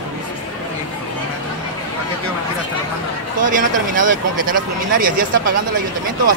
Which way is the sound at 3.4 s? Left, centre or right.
Right.